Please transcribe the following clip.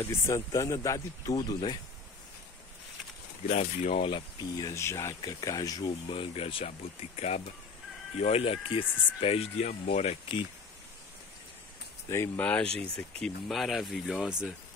De Santana dá de tudo, né? Graviola, pinha, jaca, caju, manga, jabuticaba. E olha aqui esses pés de amora aqui. Né? Imagens aqui maravilhosas.